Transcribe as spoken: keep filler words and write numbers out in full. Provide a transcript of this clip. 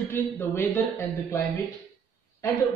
Between the weather and the climate and.